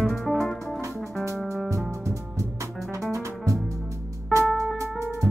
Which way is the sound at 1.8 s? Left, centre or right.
Right.